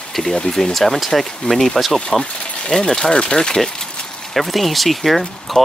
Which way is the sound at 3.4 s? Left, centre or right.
Centre.